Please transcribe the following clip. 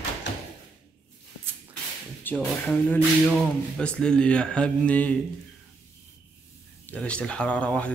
الجو حلو اليوم بس للي يحبني. درجة الحرارة.